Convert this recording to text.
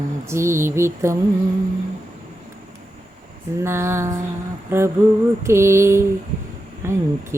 జీవితం నా ప్రభువుకే అంకితం.